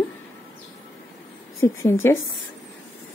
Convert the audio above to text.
6 inches.